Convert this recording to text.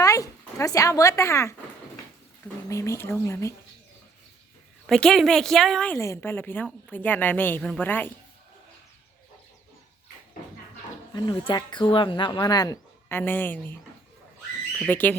เขาสิเอาเบิดนะฮะ แม่แม่ลงแล้วแม่ ไปเก็บอีแม่เคี้ยวให้ไว้เลยไปละพี่น้องเพิ่นย่านแม่เพิ่นบ่ได้ มันหนูจักควมเนาะมานั่นอันเนยนี่ เพิ่นไปเก็บ